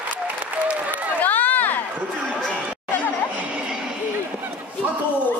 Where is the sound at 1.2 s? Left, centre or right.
Left.